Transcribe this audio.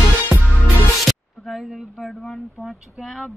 तो गाइस अभी बर्डवान पहुंच चुके हैं। अब।